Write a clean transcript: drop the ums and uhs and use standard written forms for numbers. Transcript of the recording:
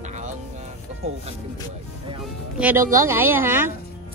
Nghe được gỡ gậy rồi hả?